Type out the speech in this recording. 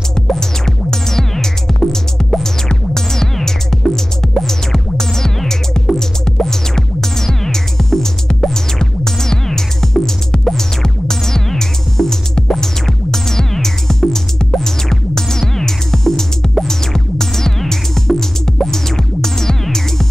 (no speech)